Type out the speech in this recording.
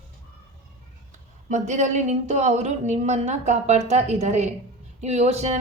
ಮಧ್ಯದಲ್ಲಿ ನಿಂತು ಅವರು ನಿಮ್ಮನ್ನು ಕಾಪಾಡ್ತಾ ಇದ್ದಾರೆ. ನೀವು ಯೋಚನೆ.